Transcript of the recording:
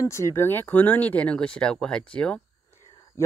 질병의 근원이 되는 것이라고 하지요.